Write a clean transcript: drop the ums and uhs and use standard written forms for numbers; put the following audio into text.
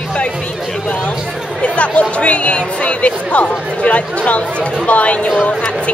Both equally well. Is that what drew you to this part? Did you like the chance to combine your acting